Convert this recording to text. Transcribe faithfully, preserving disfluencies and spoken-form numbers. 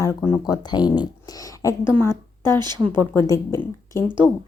আর কোনো কথাই নেই, একদম আত্মার সম্পর্ক দেখবেন। কিন্তু।